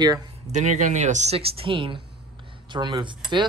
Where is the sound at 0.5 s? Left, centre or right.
Right.